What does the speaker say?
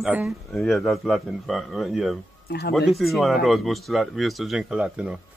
Yeah, that's Latin for, yeah. But this is one of those bush that we used to drink a lot, you know.